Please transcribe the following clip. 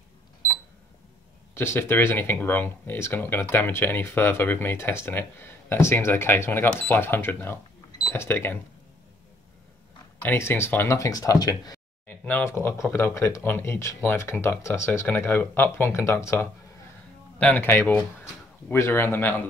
Just if there is anything wrong, it's not going to damage it any further with me testing it. That seems okay, so I'm going to go up to 500 now. Test it again. And it seems fine, nothing's touching. Now I've got a crocodile clip on each live conductor, so it's going to go up one conductor, down the cable, whiz around the mat under